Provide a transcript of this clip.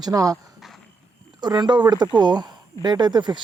రెండవ విడతకు డేట్ అయితే ఫిక్స్.